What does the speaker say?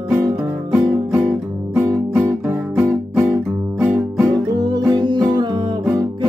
Yo todo ignoraba que